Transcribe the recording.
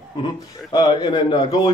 Mm-hmm. And then goalie.